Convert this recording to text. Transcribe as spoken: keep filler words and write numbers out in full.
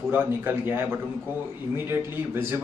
पूरा निकल गया है, बट उनको इमीडिएटली विजिबल।